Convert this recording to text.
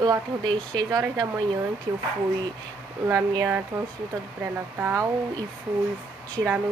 Eu acordei às 6 horas da manhã, que eu fui na minha consulta do pré-natal e fui tirar meu